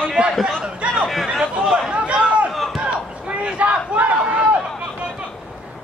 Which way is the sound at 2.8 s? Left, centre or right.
Right.